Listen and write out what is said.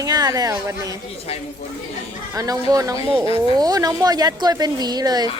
ง่าแล้ววันนี้ พี่ชัยมงคลนี่ เอาน้องโบน้องโบโอ้น้องโบยัดกล้วยเป็นหวีเลย